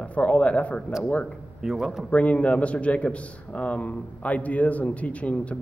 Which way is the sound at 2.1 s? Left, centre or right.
Left.